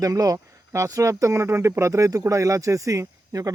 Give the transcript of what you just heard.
రాష్ట్ర వ్యాప్తంగా ఉన్నటువంటి ప్రతి రైతు కూడా ఇలా చేసి ఈ యొక్క